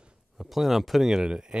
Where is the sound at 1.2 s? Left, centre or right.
Centre.